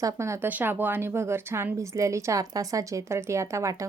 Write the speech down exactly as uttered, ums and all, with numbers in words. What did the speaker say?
आपण आता शाबू आणि भगर छान भिजलेली चार तासाचे, तर ती आता वाटण.